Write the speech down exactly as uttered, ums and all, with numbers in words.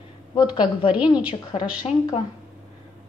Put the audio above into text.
Вот как вареничек хорошенько.